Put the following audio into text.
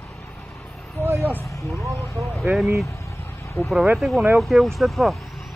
Това е ясно. Еми, оправете го, не е окей въобще това.